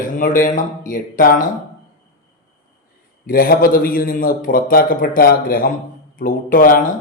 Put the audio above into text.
ഗ്രഹങ്ങളുടെ എണ്ണം 8 ആണ്. ഗ്രഹപദവിയിൽ നിന്ന് പുറത്താക്കപ്പെട്ട ഗ്രഹം പ്ലൂട്ടോ ആണ്.